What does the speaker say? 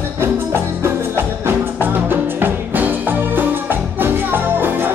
Que tú fuiste el año pasado.